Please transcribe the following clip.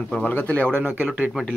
వలగతిలో ఎవడైనా నొక్కెలు ట్రీట్మెంట్.